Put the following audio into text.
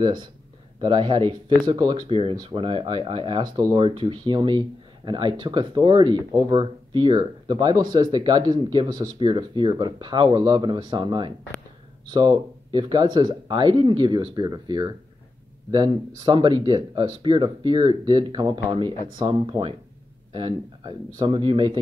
This, that I had a physical experience when I asked the Lord to heal me, and I took authority over fear. The Bible says that God didn't give us a spirit of fear, but of power, love, and of a sound mind. So if God says, I didn't give you a spirit of fear, then somebody did. A spirit of fear did come upon me at some point. And some of you may think